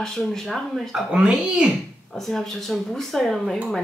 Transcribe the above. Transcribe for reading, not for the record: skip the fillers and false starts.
Stunden schlafen möchte. Oh nee! Außerdem habe ich heute schon einen Booster genommen. Mein